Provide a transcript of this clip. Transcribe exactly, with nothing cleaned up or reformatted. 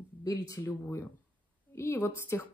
Берите любую. И вот с тех